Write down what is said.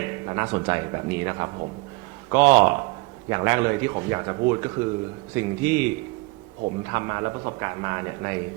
และน่าสนใจแบบนี้นะครับผม ก็ อย่างแรกเลยที่ผมอยากจะพูดก็คือสิ่งที่ ผมทำมาและประสบการณ์มาเนี่ยใน